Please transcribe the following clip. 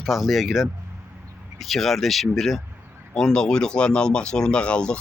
Taklaya giren iki kardeşim biri. Onun da kuyruklarını almak zorunda kaldık.